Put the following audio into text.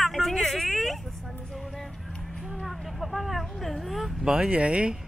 I think it's just because the sun is over there. Sao làm được mà ba làm không được? Bởi vậy.